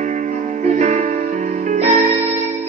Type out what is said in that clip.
Hakuna.